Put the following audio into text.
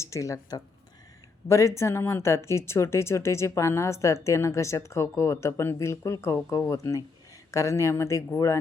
Tasty लागतात. बरेच जण म्हणतात की छोटे छोटे जे पानं असतात त्यांना घशात खवखव होतं, पण बिलकुल खवखव होत नाही, कारण यामध्ये गूळ.